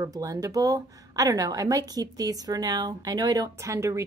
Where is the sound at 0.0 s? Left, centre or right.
Right.